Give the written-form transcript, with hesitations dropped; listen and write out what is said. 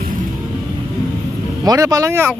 Model palangnya.